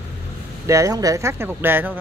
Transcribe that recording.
Đề không đề khác nha, cục đề thôi.